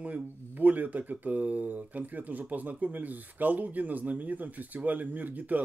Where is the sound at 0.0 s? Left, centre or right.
Right.